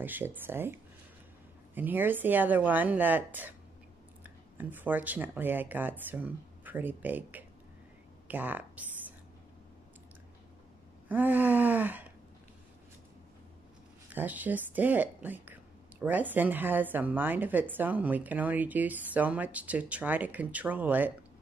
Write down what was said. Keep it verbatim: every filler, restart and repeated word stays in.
I should say. And here's the other one that unfortunately I got some pretty big gaps. Ah, that's just it. Like, resin has a mind of its own. We can only do so much to try to control it.